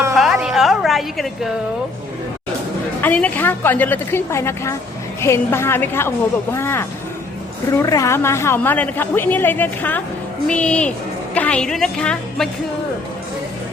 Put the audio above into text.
Party, alright, you gonna go. อันนี้นะคะก่อนจะเราจะขึ้นไปนะคะ เห็นบาร์ไหมคะ โอ้โหแบบว่าหรูหรามาเห่ามากเลยนะคะ อุ้ยอันนี้อะไรนะคะ มีไก่ด้วยนะคะ มันคือ